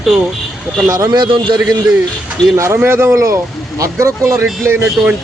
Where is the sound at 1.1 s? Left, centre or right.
Right.